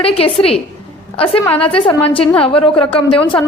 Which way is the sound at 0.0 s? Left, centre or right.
Left.